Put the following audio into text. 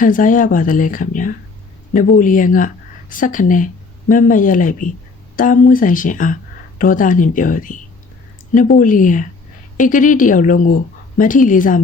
ခံစားရပါသလဲခင်ဗျာ။နပိုလီယန်ကဆက်ခနဲမတ်မတ်ရက်လိုက်ပြီးသားမွေးဆိုင်ရှင်အားဒေါသနှင့်ပြောသည်။နပိုလီယန်ဧကရာဇ်တယောက်လုံးကိုမထိလေးစား။